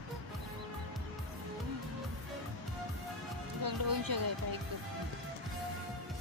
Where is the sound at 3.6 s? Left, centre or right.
Right.